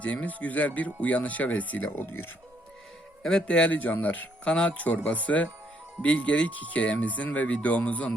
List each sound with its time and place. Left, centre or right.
0.0 s speech: left
3.4 s speech: left
4.4 s speech: left